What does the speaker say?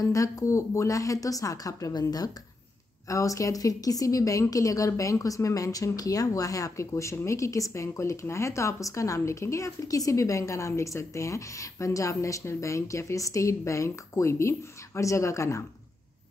प्रबंधक को बोला है तो शाखा प्रबंधक। उसके बाद फिर किसी भी बैंक के लिए अगर बैंक उसमें मेंशन किया हुआ है आपके क्वेश्चन में कि किस बैंक को लिखना है तो आप उसका नाम लिखेंगे, या फिर किसी भी बैंक का नाम लिख सकते हैं, पंजाब नेशनल बैंक या फिर स्टेट बैंक, कोई भी, और जगह का नाम।